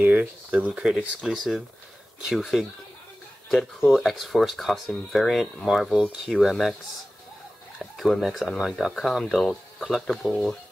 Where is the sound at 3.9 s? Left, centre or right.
Centre.